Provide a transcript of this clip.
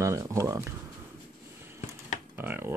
On it. Hold on. Alright, we're